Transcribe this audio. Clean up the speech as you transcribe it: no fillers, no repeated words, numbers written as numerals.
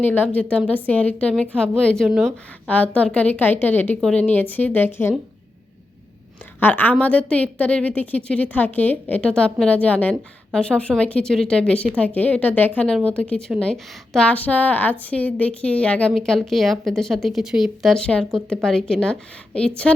নিলাম, যেহেতু আমরা সেহারির টাইমে খাবো এই জন্য তরকারি কাইটা রেডি করে নিয়েছি দেখেন। আর আমাদের তো ইফতারের ভিতরে খিচুড়ি থাকে, এটা তো আপনারা জানেন, কারণ সবসময় খিচুড়িটা বেশি থাকে, এটা দেখানোর মতো কিছু নাই। তো আশা আছি দেখি আগামীকালকে আপনাদের সাথে কিছু ইফতার শেয়ার করতে পারি কিনা, ইচ্ছা।